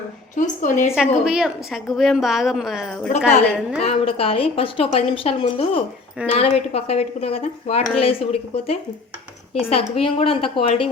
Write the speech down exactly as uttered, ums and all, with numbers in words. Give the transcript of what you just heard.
చూసుకో, నేర్చుకో. సగ్గుబియ్యం సగ్గుబియ్యం బాగా మ- ఉడకాలి. ఉడకాలి. ఆ, ఉడకాలి. ఫస్ట్ ఒక పది నిమిషాల ముందు నానబెట్టి పక్క పెట్టుకున్నావు కదా, వాటర్లో వేసి ఉడికిపోతే ఈ సగ్గుబియ్యం కూడా అంత క్వాలిటీ.